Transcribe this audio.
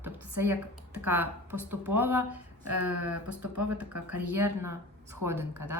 Тобто це як така поступова така кар'єрна сходинка. Да?